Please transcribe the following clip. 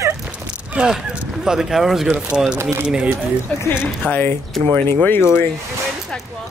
Thought the camera was gonna fall. Nadine, I hate you. Okay. Hi, good morning. Where are you going? I'm going to Tech Walk.